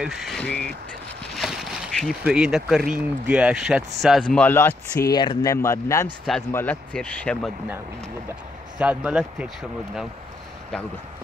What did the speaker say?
Csípőjének a ringássát 100 malacért nem adnám, 100 malacért sem adnám. De 100 malacért sem adnám.